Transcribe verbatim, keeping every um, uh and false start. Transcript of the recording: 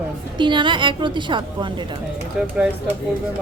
তিন আনা এক রতি সাত পয়েন্ট এটা। হ্যাঁ, এটার প্রাইসটা পড়বে।